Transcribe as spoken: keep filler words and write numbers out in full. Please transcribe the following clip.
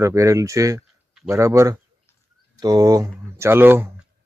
પહેરેલું છે, બરાબર. તો ચાલો.